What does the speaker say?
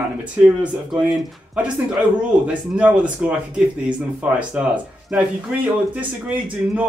Of materials that have gone in. I just think overall there's no other score I could give these than 5 stars. Now if you agree or disagree, do not